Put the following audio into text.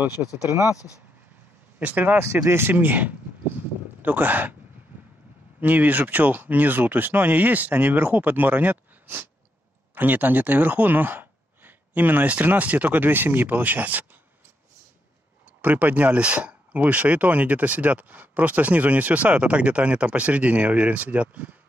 Получается 13. Из 13 две семьи. Только не вижу пчел внизу. То есть, ну, они есть, они вверху, подмора нет. Они там где-то вверху, но именно из 13 только две семьи, получается. Приподнялись выше. И то они где-то сидят, просто снизу не свисают, а так где-то они там посередине, я уверен, сидят.